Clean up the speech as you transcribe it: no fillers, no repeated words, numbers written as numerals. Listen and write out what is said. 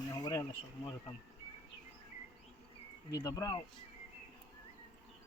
Не говорили, що може там відобрав.